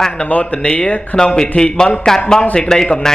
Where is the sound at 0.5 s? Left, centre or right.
Left.